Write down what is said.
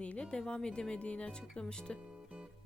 Devam edemediğini açıklamıştı.